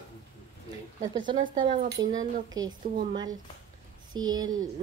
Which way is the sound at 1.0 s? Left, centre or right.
Centre.